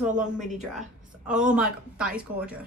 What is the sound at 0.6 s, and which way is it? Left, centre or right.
A woman's voice, centre.